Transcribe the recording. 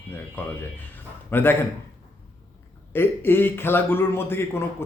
করা যায়। মানে দেখেন, এই খেলাগুলোর মধ্যে কি কোনো